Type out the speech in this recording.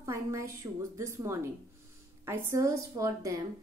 Find my shoes this morning. I searched for them.